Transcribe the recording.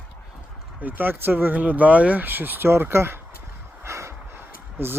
І так це виглядає шестерка з.